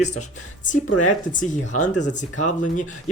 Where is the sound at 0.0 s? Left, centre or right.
Left.